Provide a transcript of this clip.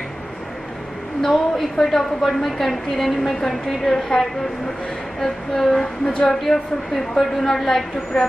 No, if I talk about my country, then in my country the majority of people do not like to prefer.